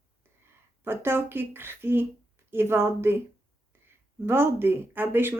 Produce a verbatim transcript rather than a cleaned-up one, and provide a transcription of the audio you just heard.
Potoki krwi i wody, wody, abyśmy